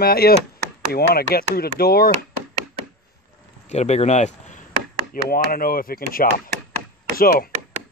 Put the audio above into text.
At you. You want to get through the door, get a bigger knife. You want to know if it can chop. So.